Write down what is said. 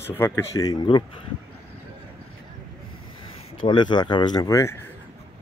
Să facă și ei în grup. Toaletă dacă aveți nevoie.